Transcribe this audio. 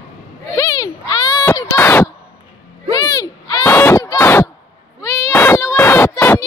Green and gold! Green and gold! We are the ones and